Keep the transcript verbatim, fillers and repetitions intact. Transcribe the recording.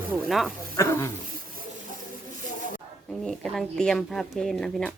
ถูกเนาะ นี่กำลังเตรียมพาเพลนะพี่น้อง